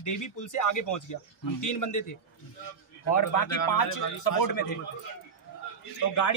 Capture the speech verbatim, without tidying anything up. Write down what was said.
देवी पुल से आगे पहुंच गया। हम तीन बंदे थे और बाकी पांच सपोर्ट में थे। तो गाड़ी।